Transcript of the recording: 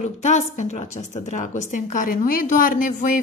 Luptați pentru această dragoste în care nu e doar nevoie.